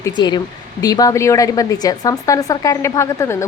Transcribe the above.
എത്തിച്ചേരും. ദീപാവലിയോടനുബന്ധിച്ച് സംസ്ഥാന സർക്കാരിന്റെ ഭാഗത്തു നിന്നും.